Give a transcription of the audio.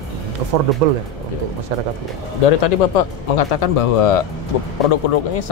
Affordable ya untuk masyarakat luas. Dari tadi Bapak mengatakan bahwa produk-produk ini.